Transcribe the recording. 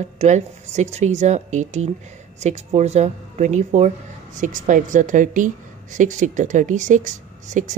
12, 6 3 are 18, 6 4 are 24, 6 5 are 30, 6 6 are 36, 6.